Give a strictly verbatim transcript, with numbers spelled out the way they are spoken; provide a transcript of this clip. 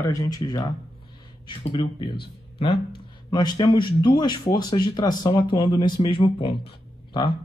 A gente já descobriu o peso, né? Nós temos duas forças de tração atuando nesse mesmo ponto, tá?